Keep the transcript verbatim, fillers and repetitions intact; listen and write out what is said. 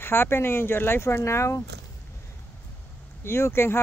Happening in your life right now, you can have.